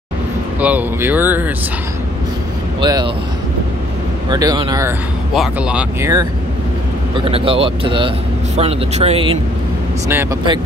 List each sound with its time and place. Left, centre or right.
0.6 s speech: centre
2.8 s speech: centre
4.3 s speech: centre
5.3 s speech: centre
7.2 s speech: centre